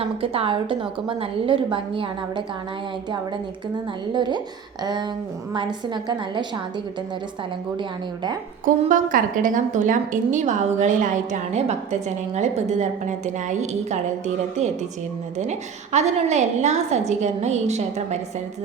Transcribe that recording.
നമുക്ക് താഴോട്ട് നോക്കുമ്പോൾ നല്ലൊരു ഭംഗിയാണ് അവിടെ കാണാനായിട്ട്. അവിടെ നിൽക്കുന്ന നല്ലൊരു മനസ്സിനൊക്കെ നല്ല ശാന്തി കിട്ടുന്ന ഒരു സ്ഥലം കൂടിയാണ് ഇവിടെ. കുംഭം, കർക്കിടകം, തുലാം എന്നീ വാവുകളിലായിട്ടാണ് ഭക്തജനങ്ങൾ പിതൃതർപ്പണത്തിനായി ഈ കടൽ തീരത്ത് എത്തിച്ചേരുന്നതിന്. അതിനുള്ള എല്ലാ സജ്ജീകരണവും ഈ ക്ഷേത്ര പരിസരത്ത്.